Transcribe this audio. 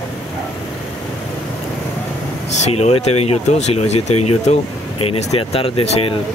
Siloé TV en YouTube, Siloé 7 TV en YouTube, en este atardecer.